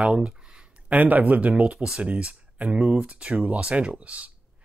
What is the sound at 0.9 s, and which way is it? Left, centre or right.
Speech, right.